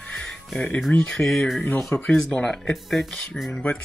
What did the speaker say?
Et lui, il crée une entreprise dans la EdTech, une boîte qui